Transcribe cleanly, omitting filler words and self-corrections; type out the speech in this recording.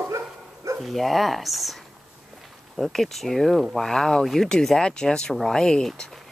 Yes. Look at you. Wow, you do that just right.